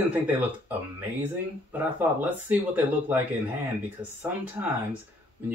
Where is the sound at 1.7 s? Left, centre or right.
Centre.